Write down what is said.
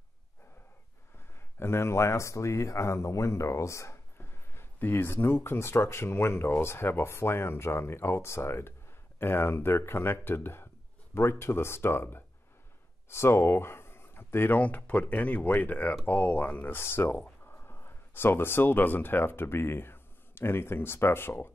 And then lastly, on the windows, these new construction windows have a flange on the outside and they're connected right to the stud. So they don't put any weight at all on this sill. So the sill doesn't have to be anything special.